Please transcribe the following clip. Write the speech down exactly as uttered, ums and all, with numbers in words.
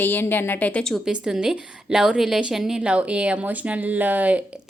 చేయండి అన్నట్టయితే చూపిస్తుంది. లవ్ రిలేషన్ని లవ్ ఏ ఎమోషనల్.